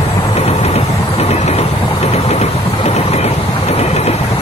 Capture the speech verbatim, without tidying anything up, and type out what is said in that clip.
(no speech)